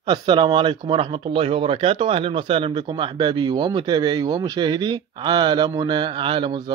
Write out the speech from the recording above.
السلام عليكم ورحمة الله وبركاته. أهلا وسهلا بكم أحبابي ومتابعي ومشاهدي عالمنا عالم الزراعة.